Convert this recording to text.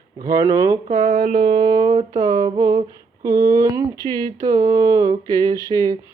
ঘন কালো তব কুঞ্চিত কেশে।